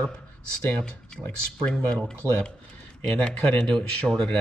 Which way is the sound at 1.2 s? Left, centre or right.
Centre.